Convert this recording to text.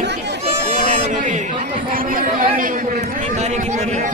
कि मारे कि मर्यो।